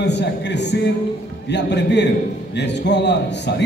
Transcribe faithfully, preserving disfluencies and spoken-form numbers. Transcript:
Crescer e aprender. E a escola Sarita.